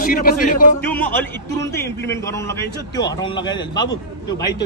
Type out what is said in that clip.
त्यो म अलि तुरुन्तै इम्प्लिमेन्ट गराउन लगाइन्छ, त्यो हटाउन लगाइहाल्छु बाबु। त्यो भाइ।